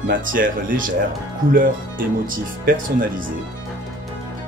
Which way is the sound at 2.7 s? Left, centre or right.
Right.